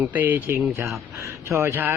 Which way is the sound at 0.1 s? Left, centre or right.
Right.